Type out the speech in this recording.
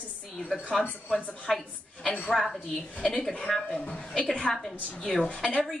To see the consequence of heights and gravity, and it could happen. It could happen to you. And every